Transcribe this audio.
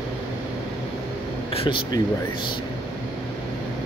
Crispy rice.